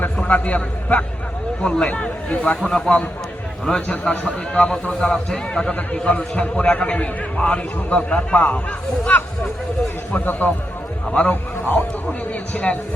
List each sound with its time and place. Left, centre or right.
0.3 s a man's voice: left
2.6 s a man's voice: centre
10.1 s a man's voice: left